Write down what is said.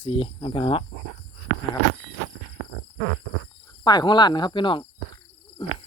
สีนะพี่น้องเนาะ นะครับ ป้ายของร้านนะครับ พี่น้อง